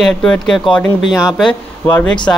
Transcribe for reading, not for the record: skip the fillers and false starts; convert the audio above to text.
Head to head के according भी यहाँ पे वारविक।